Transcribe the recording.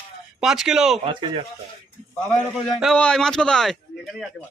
5 kilo. 5 KG একটা। এ ভাই, মাছ কোথায়?